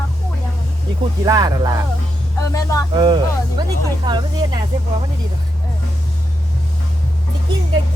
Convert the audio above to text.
คู่ยัง อีคู่กีฬานั่นล่ะ เออแม่นบ่ เออ มันได้กินข้าวแล้วมันสิเฮ็ดหน้าเสียผัวมันได้ดีดอก สิกินก็